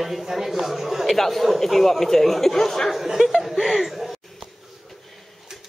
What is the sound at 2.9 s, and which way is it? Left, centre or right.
Speech, centre.